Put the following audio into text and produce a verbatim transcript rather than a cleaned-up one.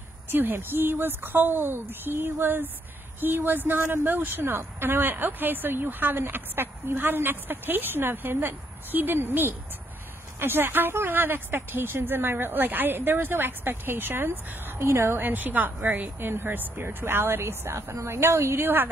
to him. He was cold. He was, he was not emotional. And I went, okay, so you have an expect, you had an expectation of him that he didn't meet. And she's like, I don't have expectations in my, like, I, there was no expectations, you know, and she got very in her spirituality stuff. And I'm like, no, you do have